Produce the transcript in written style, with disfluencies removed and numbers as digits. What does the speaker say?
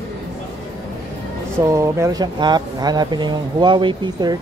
So, meron siyang app. Hanapin niyo yung Huawei P30.